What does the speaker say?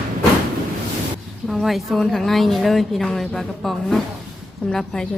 มาไว้โซนข้างในนี่เลยพี่น้องเอ้ยปลากระป๋องเนาะ สำหรับใคร